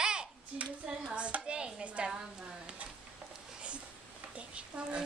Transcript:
Hey! Stay, mister. Stay.